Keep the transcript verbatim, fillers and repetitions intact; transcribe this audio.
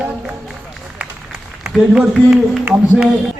स्टेजवरती आमचे.